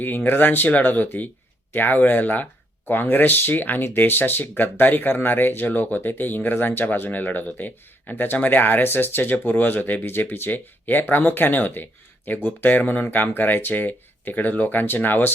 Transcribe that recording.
इंग्रजांशी लढत होती त्यावेळेला काँग्रेसशी आणि देशाशी गद्दारी करणारे जे लोक होते ते इंग्रजांच्या बाजूने लढत होते. आणि त्याच्यामध्ये RSSचे जे पूर्वज होते, BJPचे, हे प्रामुख्याने होते. हे गुप्तहेर म्हणून काम करायचे, तिकडे लोकांची नावं.